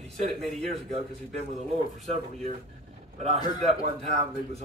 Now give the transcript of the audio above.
He said it many years ago because he'd been with the Lord for several years. But I heard that one time he was